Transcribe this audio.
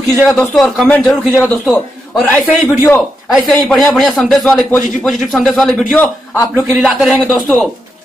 कीजिएगा दोस्तों और कमेंट जरूर कीजिएगा दोस्तों। और ऐसे ही वीडियो, ऐसे ही बढ़िया बढ़िया संदेश वाले, पॉजिटिव पॉजिटिव संदेश वाले वीडियो आप लोग के लिए लाते रहेंगे दोस्तों।